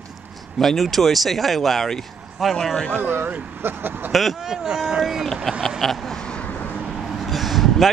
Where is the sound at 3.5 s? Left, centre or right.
Right.